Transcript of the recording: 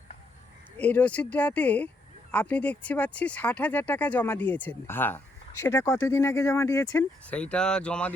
এই রসিদটাতে আপনি দেখতে পাচ্ছি 60,000 টাকা জমা দিয়েছেন। হ্যাঁ। সেটা কতদিন আগে জমা দিয়েছেন? সেইটা জমা।